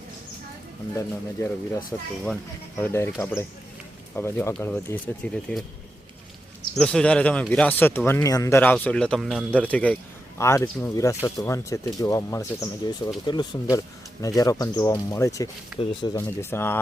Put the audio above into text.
અંદરનો નજારો વિરાસત વન. હવે ડાયરેક્ટ આપણે આ બાજુ આગળ વધીએ છીએ ધીરે ધીરે. દોસ્તો, જ્યારે તમે વિરાસત વનની અંદર આવશો એટલે તમને અંદરથી કંઈક આ રીતનું વિરાસત વન છે તે જોવા મળશે. તમે જોઈ શકો છો કેટલું સુંદર નજારો પણ જોવા મળે છે. તો દોસ્તો, તમે જોશો આ.